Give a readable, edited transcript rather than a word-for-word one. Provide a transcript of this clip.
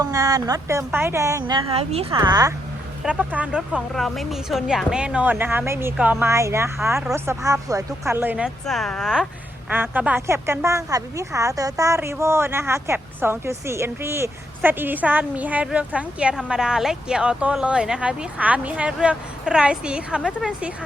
งานน็อตเดิมป้ายแดงนะคะพี่ขา รับประกันรถของเราไม่มีชนอย่างแน่นอนนะคะ ไม่มีกอไม้นะคะ รถสภาพสวยทุกคันเลยนะจ๊ะ กระบะแคปกันบ้างค่ะพี่พี่ขา Toyota Revo นะคะแคป 2.4 Entry Z Edition มีให้เลือกทั้งเกียร์ธรรมดาและเกียร์ออโต้เลยนะคะ พี่ขามีให้เลือกหลายสีค่ะไม่ว่าจะเป็นสีข